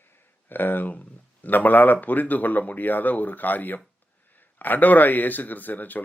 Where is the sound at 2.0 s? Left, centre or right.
Left.